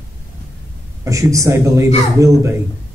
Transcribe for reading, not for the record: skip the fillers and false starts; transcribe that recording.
I should say believers will be.